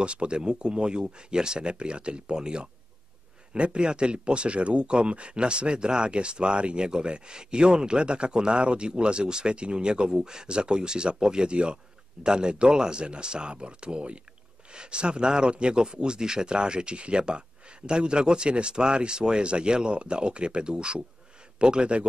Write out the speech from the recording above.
Gospode, muku moju, jer se neprijatelj ponio. Neprijatelj poseže rukom na sve drage stvari njegove i on gleda kako narodi ulaze u svetinju njegovu za koju si zapovjedio da ne dolaze na sabor tvoj. Sav narod njegov uzdiše tražeći hljeba, daju dragocjene stvari svoje za jelo da okrijepe dušu. Pogledaj,